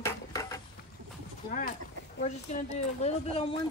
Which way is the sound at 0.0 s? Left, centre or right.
Centre.